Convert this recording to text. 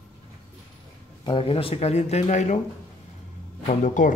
Para que no se caliente el nylon cuando corre.